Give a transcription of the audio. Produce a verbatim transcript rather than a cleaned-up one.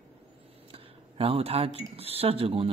然后它设置功能。